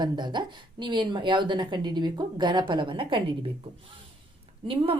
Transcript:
ಬಂದಾಗ ನೀವೇನು ಯಾವುದನ್ನು ಕಂಡುಹಿಡಿಬೇಕು? ಘನಫಲವನ್ನು ಕಂಡುಹಿಡಿಬೇಕು. ನಿಮ್ಮ.